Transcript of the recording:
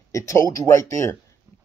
It told you right there.